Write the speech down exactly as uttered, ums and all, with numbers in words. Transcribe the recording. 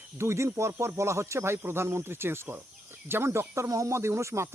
দুই দিন পর পর বলা হচ্ছে, ভাই, প্রধানমন্ত্রী চেঞ্জ করো। যেমন ডক্টর মোহাম্মদ ইউনুস মাত্র।